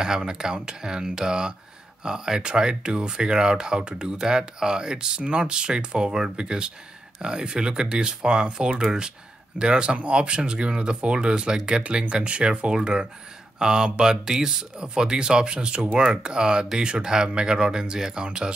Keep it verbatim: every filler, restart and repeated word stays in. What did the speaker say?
I have an account, and uh, uh, I tried to figure out how to do that. Uh, it's not straightforward because uh, if you look at these folders, there are some options given with the folders like get link and share folder. Uh, but these for these options to work, uh, they should have mega dot N Z accounts as